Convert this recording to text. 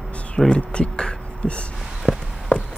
It's really thick, this.